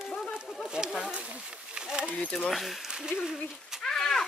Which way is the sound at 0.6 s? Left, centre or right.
Right.